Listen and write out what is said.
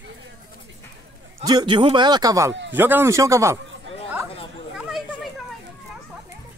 Derruba ela, cavalo. Joga ela no chão, cavalo. Calma aí, calma aí, calma aí. Vamos tirar uma foto, né?